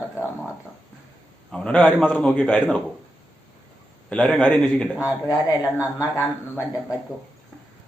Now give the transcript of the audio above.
നടക്കുക മാത്രം. അവനവന്റെ കാര്യം മാത്രം നോക്കിയ കാര്യം നടക്കുമോ? എല്ലാവരെയും കാര്യം അന്വേഷിക്കണ്ടേ? നാട്ടുകാരെല്ലാം നന്നാക്കാൻ പറ്റും.